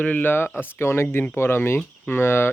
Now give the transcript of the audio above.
আলহামদুলিল্লাহ, আজকে অনেক দিন পর আমি